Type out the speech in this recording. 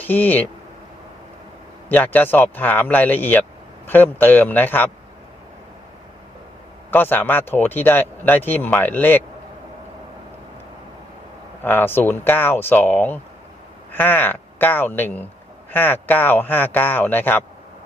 ที่ อยากจะสอบถามรายละเอียดเพิ่มเติมนะครับ ก็สามารถโทรที่ได้ที่หมายเลข 0925915959 นะครับ